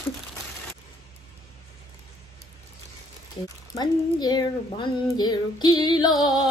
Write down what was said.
Banjir, banjir gila.